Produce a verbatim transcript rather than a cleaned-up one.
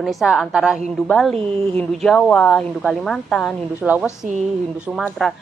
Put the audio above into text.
Indonesia antara Hindu Bali, Hindu Jawa, Hindu Kalimantan, Hindu Sulawesi, Hindu Sumatera.